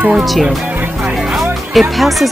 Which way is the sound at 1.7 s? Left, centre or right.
Centre.